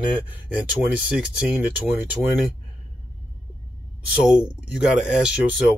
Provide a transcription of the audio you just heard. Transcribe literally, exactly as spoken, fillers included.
In twenty sixteen to twenty twenty. So you gotta ask yourself,